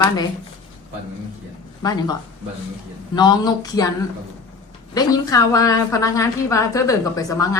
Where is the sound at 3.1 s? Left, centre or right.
Centre.